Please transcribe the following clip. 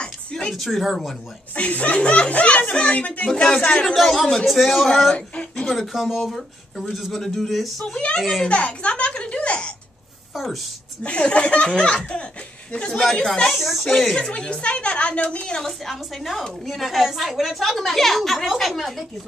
You have to treat her one way. She doesn't believe in things outside of Because even though I'm gonna tell her you're gonna come over and we're just gonna do this. But we ain't gonna do that because I'm not gonna do that. First. Because when you say that, I know me, and I'm gonna say no. You're not uptight. We're not talking about you. We're not talking about Vicky.